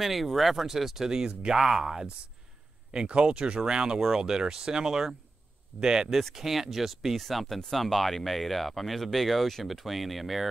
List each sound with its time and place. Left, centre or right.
0.0 s speech: centre
2.9 s speech: right; by 10.5 s centre